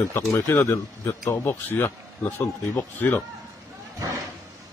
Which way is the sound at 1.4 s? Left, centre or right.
Left.